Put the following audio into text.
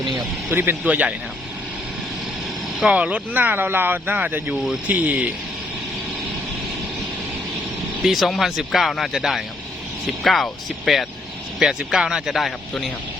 นี้ครับ ตัวนี้เป็นตัวใหญ่นะครับ ก็รถหน้าราวๆน่าจะอยู่ที่ ปี 2019 น่าจะได้ครับ 19 18 18 19 น่าจะได้ครับตัวนี้ครับ